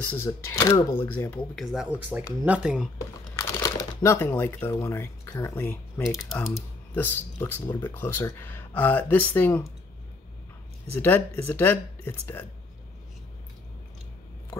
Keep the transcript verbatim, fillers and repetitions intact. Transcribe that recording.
This is a terrible example because that looks like nothing, nothing like the one I currently make. Um, this looks a little bit closer. Uh, this thing, is it dead? Is it dead? It's dead. Of course.